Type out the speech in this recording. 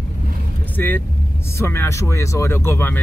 You see it? So me I show you how the government.